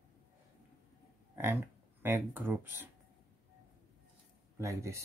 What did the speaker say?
and make groups like this.